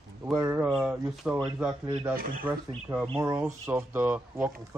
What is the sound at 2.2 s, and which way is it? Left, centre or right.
Speech, right.